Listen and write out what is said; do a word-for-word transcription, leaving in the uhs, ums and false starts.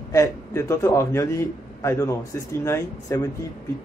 At the total of nearly, I don't know, sixty-nine, seventy.